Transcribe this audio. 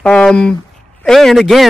And again,